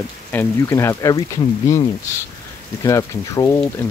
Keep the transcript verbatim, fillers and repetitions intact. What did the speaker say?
And you can have every convenience. You can have controlled